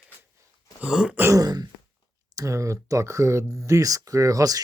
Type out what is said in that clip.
Так, диск газ.